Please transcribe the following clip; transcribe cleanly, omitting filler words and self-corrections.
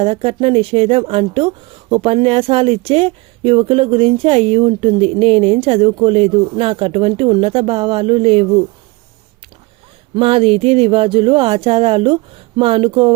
వరకట్న నిషేధం అంటూ ఉపన్యాసాలిచ్చే యువకుల గురించి అయి ఉంటుంది. నేనేం చదువుకోలేదు. నాకు అటువంటి ఉన్నత భావాలు లేవు. మా రీతి రివాజులు, ఆచారాలు మానుకో.